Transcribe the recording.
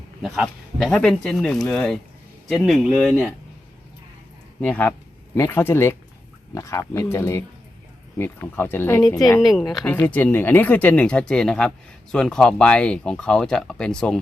นะครับ แต่ถ้าเป็น Gen 1เลย Gen 1เลยเนี่ยครับ เม็ดเขาจะเล็กนะครับ เม็ดจะเล็ก เม็ดของเขาจะเล็ก อันนี้ ห็ไหม เจนหนึ่งนะคะ นี่คือ Gen 1อันนี้คือ Gen 1ชัดเจนนะครับ ส่วนขอบใบของเขาจะเป็นทรง